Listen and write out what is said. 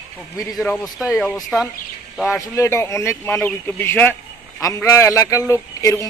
ব্রিজের অবস্থা এই অবস্থান। তো আসলে এটা অনেক মানবিক বিষয়। আমরা এলাকার লোক এরকম।